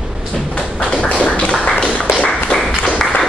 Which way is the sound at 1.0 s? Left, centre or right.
Left.